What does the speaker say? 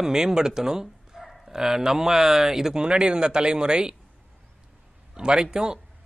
மேம்படுத்தணும். நம்ம இதுக்கு முன்னாடி இருந்த தலைமுறை வரைக்கும்.